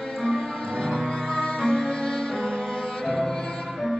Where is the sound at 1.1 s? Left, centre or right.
Left.